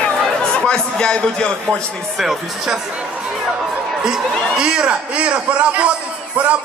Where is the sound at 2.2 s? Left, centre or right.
Centre.